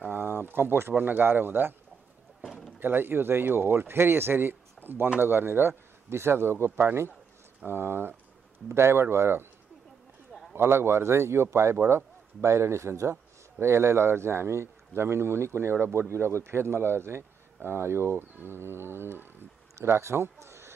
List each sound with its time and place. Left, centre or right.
0.1 s speech: right
2.4 s a sound: centre
2.8 s speech: right
8.6 s speech: right
10.5 s speech: right
15.9 s a man's voice: right